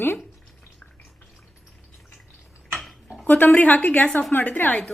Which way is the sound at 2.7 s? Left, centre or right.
Centre.